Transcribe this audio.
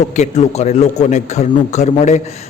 તો કેટલું કરે? લોકોને ઘરનું ઘર મળે.